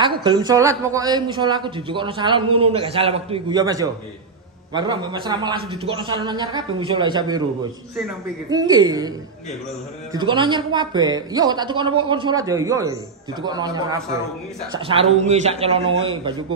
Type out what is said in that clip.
Aku gelem salat pokoke musala aku ditukokno salon ngono nek gak salah waktu iku ya Mas yo. Nggih. Baru ambek Mas Rama langsung ditukokno salon anyar kabeh musala Sapiru, Bos. Sing nang pinggir. Nggih. Nggih, kula Ditukokno anyar kabeh. Yo tak tukokno pokok kon salat ya iya. Ditukokno anyar kabeh. Sak sarunge, sak celanae, bajuku.